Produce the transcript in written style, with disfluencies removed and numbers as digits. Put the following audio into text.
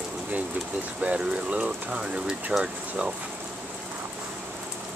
We're going to give this battery a little time to recharge itself.